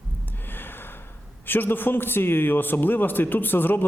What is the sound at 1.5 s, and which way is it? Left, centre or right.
A man's voice, left.